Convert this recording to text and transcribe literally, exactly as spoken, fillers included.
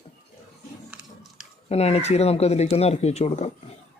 അങ്ങനെയാണ് ചീര നമുക്കതിലേക്കൊന്ന് ഇറക്കി വെച്ച് കൊടുക്കാം.